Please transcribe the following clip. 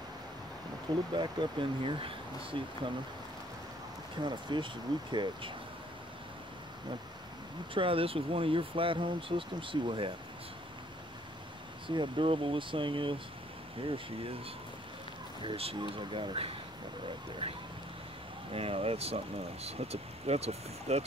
I'm gonna pull it back up in here. You see it coming. What kind of fish did we catch? Now, you try this with one of your Flathone systems, see what happens. See how durable this thing is? Here she is. There she is. I got her. Got her right there. Now that's something else. That's